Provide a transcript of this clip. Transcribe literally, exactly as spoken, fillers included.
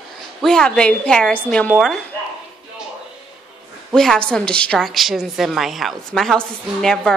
We have baby Paris Miamor. We have some distractions in my house. My house is never